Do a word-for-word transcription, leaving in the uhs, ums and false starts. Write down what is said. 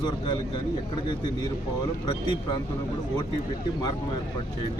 వర్గాలకు కానీ ఎక్కడికైతే నీరు పోవాలో ప్రతి ప్రాంతంలో కూడా ఓటీ పెట్టి మార్గం ఏర్పాటు చేయండి.